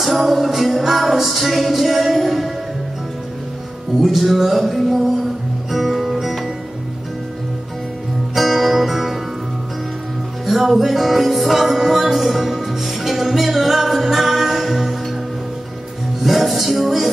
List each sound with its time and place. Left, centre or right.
0.0 s music: centre
4.0 s music: centre
8.4 s music: centre
10.4 s music: centre
16.2 s music: centre